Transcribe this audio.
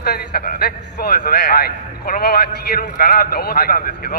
態でしたからね。そうですね、はい、このままいけるんかなと思ってたんですけど。